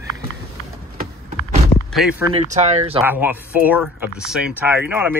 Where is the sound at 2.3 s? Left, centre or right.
Right.